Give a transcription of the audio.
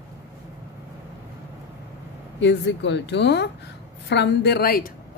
Is equal to from the right.